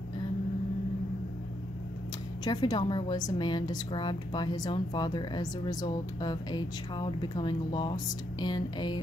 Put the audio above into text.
Jeffrey Dahmer was a man described by his own father as the result of a child becoming lost in a